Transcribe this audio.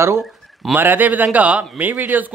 మరి అదేవిధంగా మీ వీడియోస్.